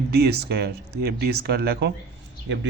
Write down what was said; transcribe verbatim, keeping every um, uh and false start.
D square. তো F D square লেখো, F D.